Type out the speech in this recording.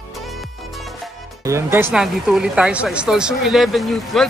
Ayan guys, nandito ulit tayo sa stall U11, U12.